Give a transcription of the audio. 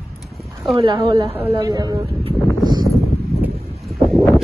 Hola, hola, hola, mi amor.